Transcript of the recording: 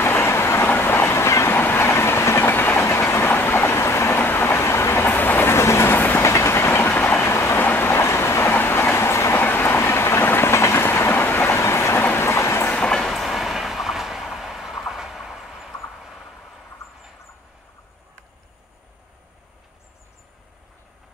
(no speech)